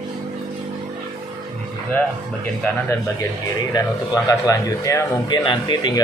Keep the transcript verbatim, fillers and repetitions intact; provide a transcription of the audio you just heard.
Ini juga bagian kanan dan bagian kiri. Dan untuk langkah selanjutnya mungkin nanti tinggal